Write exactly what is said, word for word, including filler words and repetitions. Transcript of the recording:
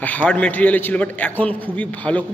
Hard মেটেরিয়ালে ছিল, but এখন খুবই ভালো।